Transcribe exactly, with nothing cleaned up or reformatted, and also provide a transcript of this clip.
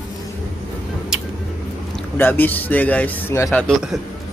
Udah habis deh guys, nggak satu.